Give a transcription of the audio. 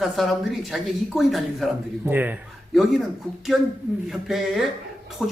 사람들이 자기 이권이 달린 사람들이고 예. 여기는 국견협회의